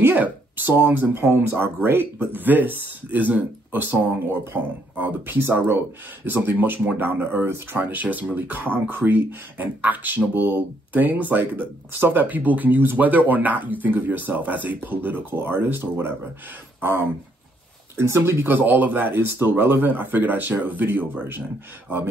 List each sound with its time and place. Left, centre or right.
0.0 s speech: right
17.9 s speech: right